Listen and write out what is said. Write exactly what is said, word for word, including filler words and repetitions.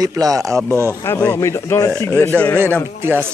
Là, à bord. À bord, mais dans, dans la petite glacière. Euh, dans, dans la petite.